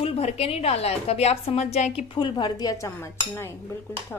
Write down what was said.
Full भर के नहीं डाला है, कभी आप समझ जाएं कि फुल भर दिया चम्मच, नहीं, बिल्कुल।